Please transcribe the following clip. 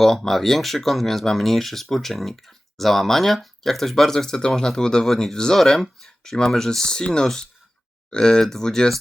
Bo ma większy kąt, więc ma mniejszy współczynnik załamania. Jak ktoś bardzo chce, to można to udowodnić wzorem, czyli mamy, że sinus 20.